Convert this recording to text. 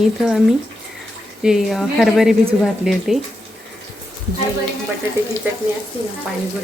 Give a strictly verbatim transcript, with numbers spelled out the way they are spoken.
इथं आम्ही जे हरभरे भिजू घातले होते, जी बटाट्याची चटणी असते ना पाणीपुरी.